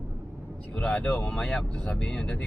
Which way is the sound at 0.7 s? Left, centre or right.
Centre.